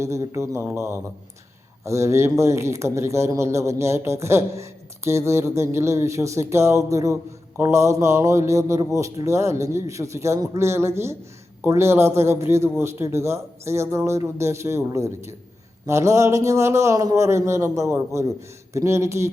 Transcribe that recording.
ചെയ്ത് കിട്ടുമെന്നുള്ളതാണ്. അത് കഴിയുമ്പോൾ എനിക്ക് ഈ കമ്പനിക്കാരും വല്ല ഭംഗിയായിട്ടൊക്കെ ചെയ്തു തരുന്നെങ്കിൽ വിശ്വസിക്കാവുന്നൊരു കൊള്ളാവുന്നതാണോ ഇല്ലയോ എന്നൊരു പോസ്റ്റ് ഇടുക, അല്ലെങ്കിൽ വിശ്വസിക്കാൻ കൊള്ളുകയില്ലെങ്കിൽ കൊള്ളുകയില്ലാത്ത കമ്പനിയിൽ നിന്ന് പോസ്റ്റ് ഇടുക എന്നുള്ളൊരു ഉദ്ദേശമേ ഉള്ളൂ എനിക്ക്. നല്ലതാണെങ്കിൽ നല്ലതാണെന്ന് പറയുന്നതിനെന്താ കുഴപ്പം? പിന്നെ എനിക്ക് ഈ.